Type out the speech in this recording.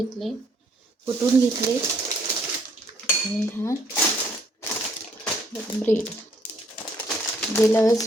घेतले, कुटून घेतले आणि हा ब्रेड गेल्या वेळेस.